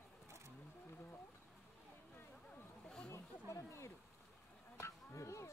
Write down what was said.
本当だ。ここから見える。見える。